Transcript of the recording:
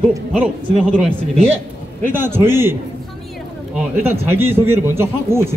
바로 진행하도록 하겠습니다. 예. 일단 저희 일단 자기 소개를 먼저 하고.